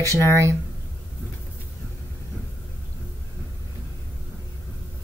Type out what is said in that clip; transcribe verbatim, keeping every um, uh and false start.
Dictionary.